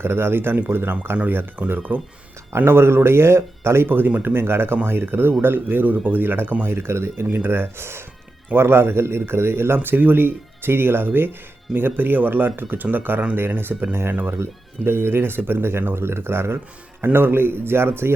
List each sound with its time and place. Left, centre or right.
0.0 s speech: right
1.6 s speech: right
2.6 s speech: right
4.2 s speech: right
6.7 s speech: right
14.3 s speech: right
16.0 s speech: right
17.0 s speech: right